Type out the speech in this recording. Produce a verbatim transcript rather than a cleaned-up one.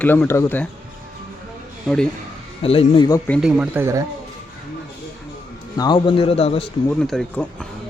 Kilometre ಆಗುತ್ತೆ ನೋಡಿ. ಎಲ್ಲ ಇನ್ನೂ ಇವಾಗ ಪೇಂಟಿಂಗ್ ಮಾಡ್ತಾಯಿದ್ದಾರೆ. ನಾವು ಬಂದಿರೋದು ಆಗಸ್ಟ್ ಮೂರನೇ ತಾರೀಕು.